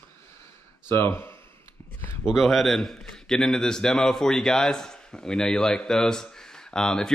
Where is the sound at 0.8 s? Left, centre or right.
Left.